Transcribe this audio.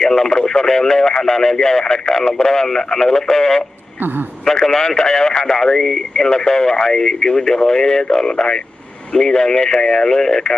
Lambar usoo reebnay, waxaan dhahnay haddii aad wax ragtaan lambaradan nagala soo waco. Marka maanta ayaa waxaa dhacday in lasoo wacay gabadha hooyadeed oo la dhahay meydaa meeshaan yaalo.